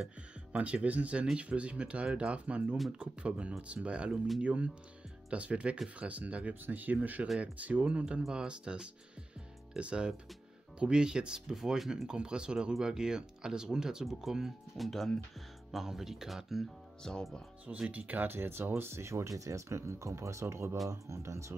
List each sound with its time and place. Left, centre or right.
0.5 s speech: right
7.8 s speech: right; by 12.1 s centre
12.1 s speech: centre
14.9 s speech: centre
15.7 s speech: centre
17.0 s speech: centre
17.6 s speech: right
20.9 s speech: right